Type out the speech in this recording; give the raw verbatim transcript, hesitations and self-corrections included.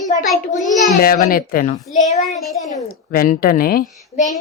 పట్టుకుని లేవనెత్తెను. లేవనెత్తెను. వెంటనే.